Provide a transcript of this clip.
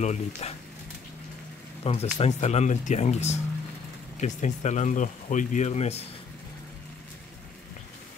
Lolita. Entonces está instalando el tianguis, que está instalando hoy viernes.